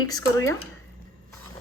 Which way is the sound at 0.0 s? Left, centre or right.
Centre.